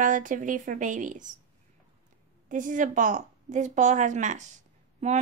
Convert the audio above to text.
Relativity for babies. This is a ball. This ball has mass. More